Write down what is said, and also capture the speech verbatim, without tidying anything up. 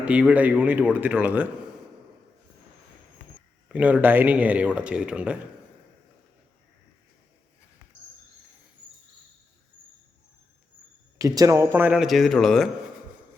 T വിയുടെ unit കൊടുത്തിട്ടുള്ളത്. പിന്നെ ഒരു ഡൈനിങ് ഏരിയ കൂടെ ചെയ്തിട്ടുണ്ട്. കിച്ചൺ ഓപ്പണായിട്ടാണ് ചെയ്തിട്ടുള്ളത്.